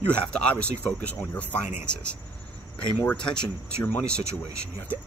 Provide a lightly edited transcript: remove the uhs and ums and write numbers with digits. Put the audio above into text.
You have to obviously focus on your finances. Pay more attention to your money situation. You have to